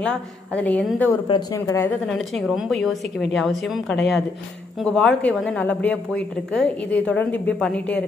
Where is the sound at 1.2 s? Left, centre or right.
Centre.